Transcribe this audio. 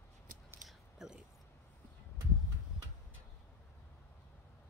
Beleza.